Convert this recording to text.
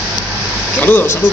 Saludos, saludos.